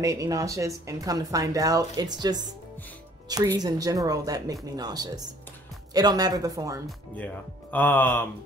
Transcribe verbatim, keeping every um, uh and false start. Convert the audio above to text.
Make me nauseous, and come to find out, it's just trees in general that make me nauseous. It don't matter the form. Yeah. Um.